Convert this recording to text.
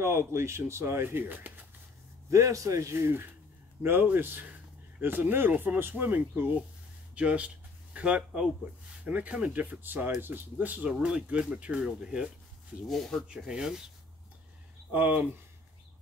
Dog leash inside here. This, as you know, is a noodle from a swimming pool just cut open. And they come in different sizes. And this is a really good material to hit because it won't hurt your hands.